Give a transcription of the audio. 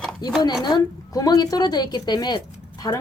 이번에는 구멍이 뚫어져 있기 때문에 다른